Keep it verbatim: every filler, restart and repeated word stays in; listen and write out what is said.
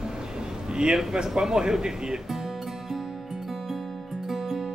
E ele começa a quase morreu de rir.